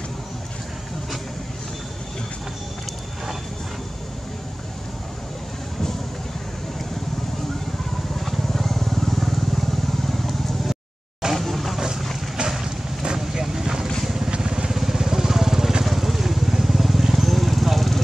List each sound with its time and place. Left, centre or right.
8.3 s vehicle: centre
11.3 s a sound: centre
12.4 s vehicle: right
13.2 s vehicle: centre
14.7 s vehicle: centre